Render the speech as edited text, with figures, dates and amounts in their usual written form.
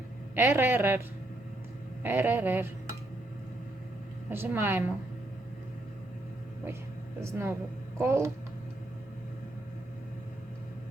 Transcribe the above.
РРР. РРР. Нажимаємо. Ой, знову Call.